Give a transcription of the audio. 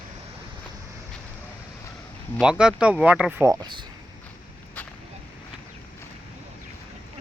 Bogatha water falls.